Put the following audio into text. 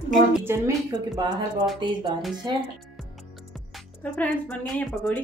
Kitchen में, क्योंकि बाहर बहुत तेज बारिश है। तो फ्रेंड्स बन गई है पकौड़ी।